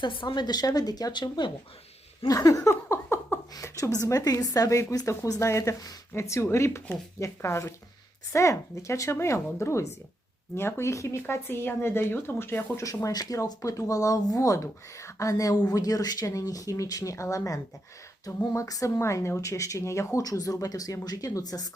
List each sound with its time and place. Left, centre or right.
0.0 s a woman's voice: left
2.2 s a sound: left
3.5 s a woman's voice: left
12.7 s speech: left